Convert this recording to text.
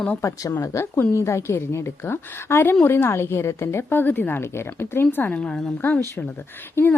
പച്ചമുളക് കുഞ്ഞിതാക്കി അരിഞ്ഞെടുക്കുക. അരമുറി നാളികേരത്തിന്റെ പകുതി നാളികേരം. ഇത്രയും സാധനങ്ങളാണ് നമുക്ക് ആവശ്യമുള്ളത്. ഇനി